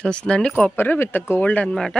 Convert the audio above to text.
వస్తుందండి, copper with gold అనమాట.